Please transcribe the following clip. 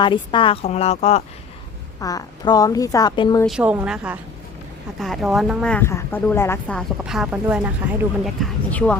าริสต้าของเราก็ พร้อมที่จะเป็นมือชงนะคะ อากาศร้อนมากๆค่ะ ก็ดูแลรักษาสุขภาพกันด้วยนะคะ ให้ดูบรรยากาศในช่วง